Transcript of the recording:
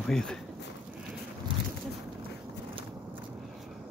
Вид.